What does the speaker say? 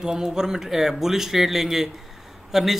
तो हम ऊपर में बुलिश ट्रेड लेंगे, और नीचे।